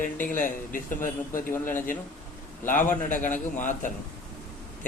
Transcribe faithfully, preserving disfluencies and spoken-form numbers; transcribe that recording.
எண்டிங்கில் December முப்பத்தி ஒன்றில் என்ன செய்யணும்? லாப நட்ட கணக்கு மாற்றணும்.